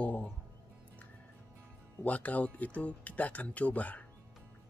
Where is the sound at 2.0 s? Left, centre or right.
Centre.